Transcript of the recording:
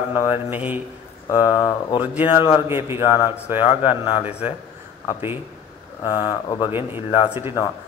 මෙහි ඔරිජිනල් වර්ගයේ පිගානක් සොයා ගන්නා ලෙස අපි ඔබගෙන් ඉල්ලා සිටිනවා.